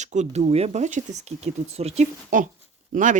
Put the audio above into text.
Шкодує, бачите, скільки тут сортів. О, навіть.